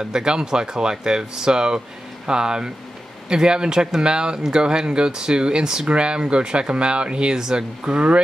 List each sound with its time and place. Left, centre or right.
0.0 s speech: centre